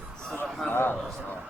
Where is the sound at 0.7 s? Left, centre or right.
Left.